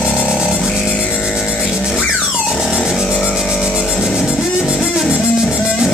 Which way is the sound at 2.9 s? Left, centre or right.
Centre.